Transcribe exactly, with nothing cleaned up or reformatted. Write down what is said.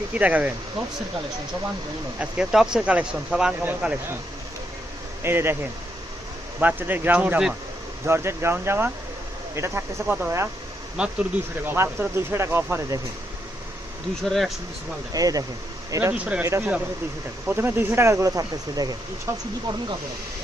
কি দেখাবেন? টপসের কালেকশন, সব আনকমন। আজকে টপসের কালেকশন, সব আনকমন কালেকশন। এই যে দেখেন বাচ্চাদের গ্রাউন্ড জামা, জর্জেট গ্রাউন্ড জামা। এটা থাকতেছে কত ভাইয়া? মাত্র দুইশো টাকা। মাত্র দুইশো টাকা অফারে দেখেন। দুইশো টাকা একশো কিছু মাল দেখেন। এই দেখেন, এটা দুইশো টাকা, এটা থাকতেছে দুইশো টাকা। প্রথমে দুইশো টাকার গুলো থাকতেছে দেখেন। সব শুধু কটন কাপড় হবে।